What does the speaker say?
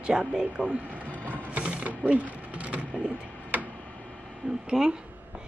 Job, bagel. Uy, caliente. Ok.